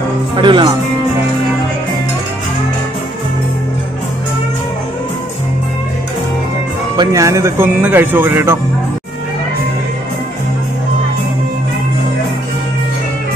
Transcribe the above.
അടിപൊളിയാണോ? അപ്പൊ ഞാനിതൊക്കെ ഒന്ന് കഴിച്ചു നോക്കട്ടെ കേട്ടോ.